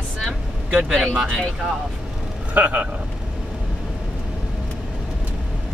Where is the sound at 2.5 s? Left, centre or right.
Right.